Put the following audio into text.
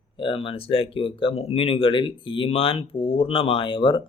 മനസ്സിലാക്കി വെക്കുക, മുഅ്മിനുകളിൽ ഈമാൻ പൂർണ്ണമായവർ.